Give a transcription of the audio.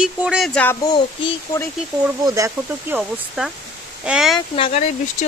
কি করে যাব, কি করে কি করব, দেখো তো কি অবস্থা। এক নাগাড়ে বৃষ্টি।